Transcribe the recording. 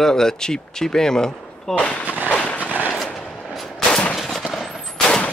Up with that cheap, cheap ammo. Pull.